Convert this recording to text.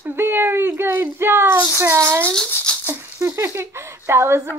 Very good job, friends. That was